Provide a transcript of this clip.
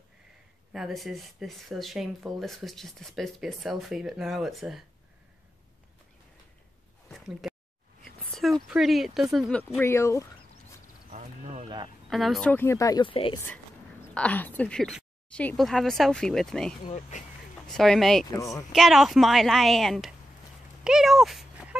Now this feels shameful. This was just supposed to be a selfie, but now it's a... It's gonna go. It's so pretty, it doesn't look real. I know that. And I was talking about your face. Ah, so beautiful. Sheep will have a selfie with me. Look. Sorry, mate. Get off my land. Get off.